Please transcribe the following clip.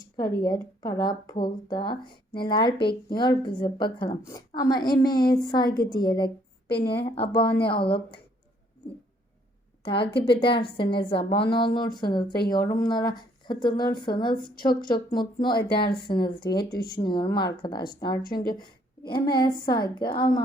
Kariyer, para, pul da neler bekliyor bize bakalım. Ama emeğe saygı diyerek beni abone olup takip ederseniz, abone olursanız ve yorumlara katılırsanız çok çok mutlu edersiniz diye düşünüyorum arkadaşlar. Çünkü emeğe saygı.